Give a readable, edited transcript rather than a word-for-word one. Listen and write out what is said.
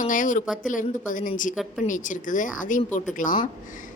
வெங்காயம் ஒரு 10லேருந்து 15 கட் பண்ணி வச்சுருக்குது, அதையும் போட்டுக்கலாம்.